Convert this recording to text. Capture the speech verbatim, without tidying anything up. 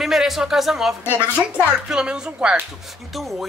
Merece uma casa nova. Pelo menos um quarto. Pelo menos um quarto. Então hoje.